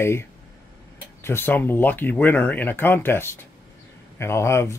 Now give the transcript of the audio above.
To some lucky winner in a contest. And I'll have